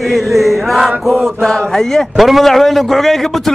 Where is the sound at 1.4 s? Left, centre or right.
Centre.